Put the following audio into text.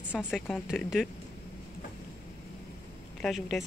152. Là, je vous laisse.